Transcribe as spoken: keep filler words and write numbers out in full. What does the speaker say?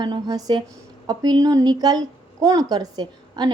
હશે? અપીલનો નિકાલ કોણ કરશે? અને.